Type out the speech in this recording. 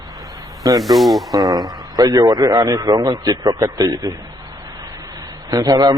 ดู ประโยชน์หรืออานิสงส์ของจิตปกติสิ ถ้าเรา